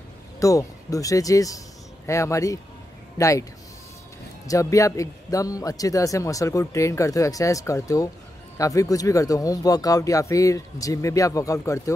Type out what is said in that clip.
तो दूसरी चीज़ है हमारी डाइट। जब भी आप एकदम अच्छी तरह से मसल को ट्रेन करते हो, एक्सरसाइज करते हो या फिर कुछ भी करते हो, होम वर्कआउट या फिर जिम में भी आप वर्कआउट करते हो।